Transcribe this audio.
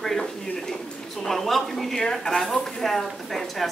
Greater community. So I want to welcome you here, and I hope you have a fantastic